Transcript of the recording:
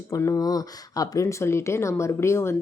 பண்ணுவோம் அப்படின்னு சொல்லிட்டு நான் மறுபடியும் வந்து.